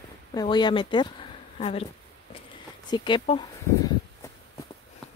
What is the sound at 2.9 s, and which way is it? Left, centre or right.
Speech, centre.